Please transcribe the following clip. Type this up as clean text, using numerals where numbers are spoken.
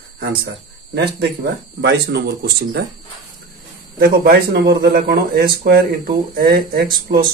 Answer. Next ଦେଖିବା 22 number କ୍ୱେଶ୍ଚିନ୍ଟା। ଦେଖ, 22 number ଦେଲା କଣ? A square into a x plus।